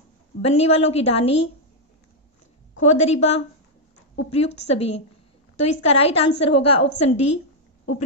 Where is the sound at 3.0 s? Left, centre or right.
Left.